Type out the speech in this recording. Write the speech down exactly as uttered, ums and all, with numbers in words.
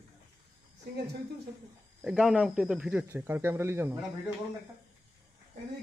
Single ছবি তুল সব। এই গাও না, একটু, এটা ভিডিও হচ্ছে, কার ক্যামেরা নিয়ে যাও না। ভিডিও করুন একটা।